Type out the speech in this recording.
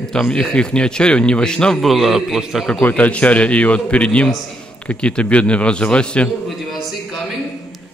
Там их не ачарья, он не вайшнав был, а просто какой-то ачарья, и вот перед ним какие-то бедные враджаваси.